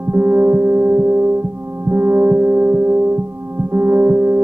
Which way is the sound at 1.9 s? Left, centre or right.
Right.